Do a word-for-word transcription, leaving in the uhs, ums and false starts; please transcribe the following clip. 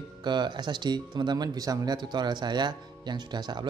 ke S S D, teman-teman bisa melihat tutorial saya yang sudah saya upload.